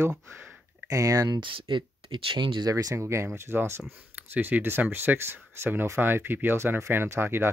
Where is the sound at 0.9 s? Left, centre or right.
Right.